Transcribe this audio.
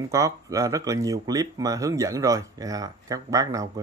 Có rất là nhiều clip mà hướng dẫn rồi. Các bác nào.